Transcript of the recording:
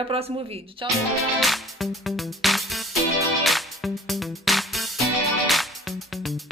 O próximo vídeo. Tchau, tchau.